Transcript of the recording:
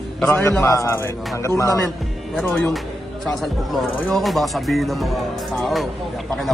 Pero hanggat maaari, hanggat tournament. Pero yung sasalpok mo ako, ayoko baka sabihin ng mga tao, kaya.